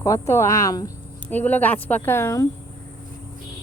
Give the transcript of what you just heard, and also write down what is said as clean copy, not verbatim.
কত আম, এগুলো গাছ পাকা আম।